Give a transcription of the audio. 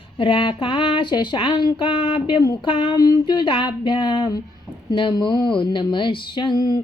राकाशशाङ्काभ्यमुखाम्बुजाभ्यां नमो नमः.